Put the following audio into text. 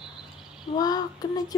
Wah, kena.